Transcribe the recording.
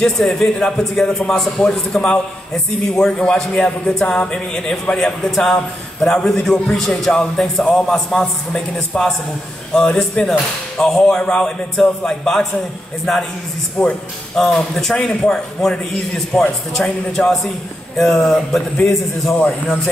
Just an event that I put together for my supporters to come out and see me work and watch me have a good time. I mean, and everybody have a good time. But I really do appreciate y'all, and thanks to all my sponsors for making this possible. This has been a hard route. It's been tough. Like, boxing is not an easy sport. The training part, one of the easiest parts. The training that y'all see, but the business is hard. You know what I'm saying?